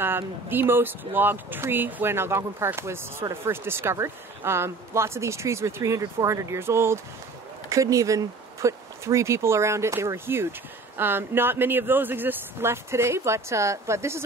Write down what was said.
The most logged tree when Algonquin Park was sort of first discovered. Lots of these trees were 300, 400 years old. Couldn't even put three people around it. They were huge. Not many of those exist left today, but this is